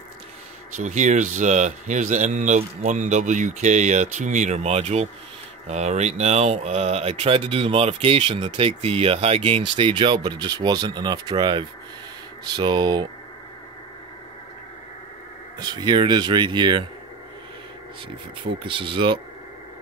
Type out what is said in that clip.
So here's the N1WK 2 meter module. Right now, I tried to do the modification to take the high gain stage out, but it just wasn't enough drive. So here it is right here. See if it focuses up.